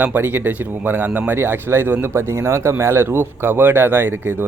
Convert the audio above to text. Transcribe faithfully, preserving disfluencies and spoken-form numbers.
படிக்கட்டு வச்சுருப்போம் பாருங்கள், அந்த மாதிரி. ஆக்சுவலாக இது வந்து பார்த்தீங்கன்னாக்கா மேலே ரூஃப் கவர்டாக தான் இருக்குது. இது.